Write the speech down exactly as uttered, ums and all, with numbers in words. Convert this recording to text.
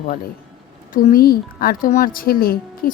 বলে, তুমি আর তোমার ছেলে।